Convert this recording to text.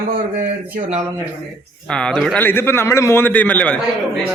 ஒரு இருந்துச்சு, ஒரு 4 இருக்கு. ആ, അത് അല്ല, ഇതിപ്പോ നമ്മൾ മൂന്ന് ടീമല്ലേ മതി.